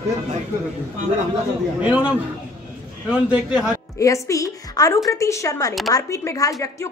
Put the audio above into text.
इन्होंने देखते एएसपी अनुकृति शर्मा ने मारपीट में घायल व्यक्तियों।